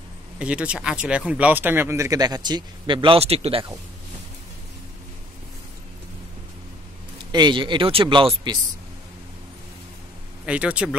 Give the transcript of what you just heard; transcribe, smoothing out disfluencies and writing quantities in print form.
এই যেটা হচ্ছে আঁচল। এখন ব্লাউজটা আমি আপনাদেরকে দেখাচ্ছি, ব্লাউজটা একটু দেখাও। এই যে এটা হচ্ছে ব্লাউজ পিস, এইটা হচ্ছে।